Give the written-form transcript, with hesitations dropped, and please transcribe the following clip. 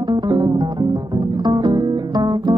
(no speech)